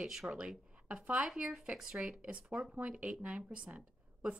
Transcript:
Shortly, a 5-year fixed rate is 4.89%, with